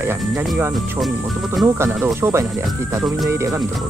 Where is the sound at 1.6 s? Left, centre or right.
Right.